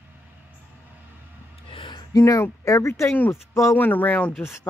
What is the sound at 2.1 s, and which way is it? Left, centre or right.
Speech, left.